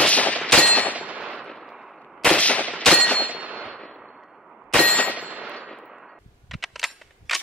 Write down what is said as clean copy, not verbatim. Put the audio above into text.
(no speech)